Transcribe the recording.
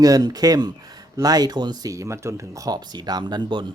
เงินเข้มไล่โทนสีมาจนถึงขอบสีดำด้านบน